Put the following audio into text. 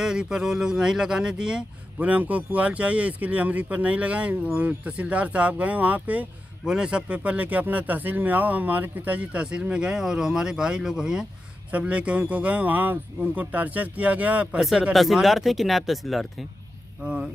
Reaper वो लोग नहीं लगाने दिए, बोले हमको पुआल चाहिए, इसके लिए हम रीपर नहीं लगाएं। तहसीलदार साहब गए वहाँ पे, बोले सब पेपर लेके अपना तहसील में आओ। हमारे पिताजी तहसील में गए और हमारे भाई लोग हैं सब लेके उनको गए, वहाँ उनको टार्चर किया गया। सर तहसीलदार थे कि नायब तहसीलदार थे?